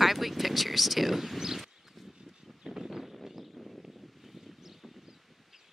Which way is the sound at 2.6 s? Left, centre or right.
Centre.